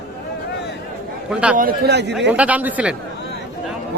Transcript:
কোনটা কোনটা দাম দিচ্ছিলেন?